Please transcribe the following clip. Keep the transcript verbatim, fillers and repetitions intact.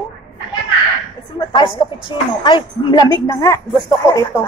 Ice cappuccino. Ay, lamig na nga. Gusto ko ito.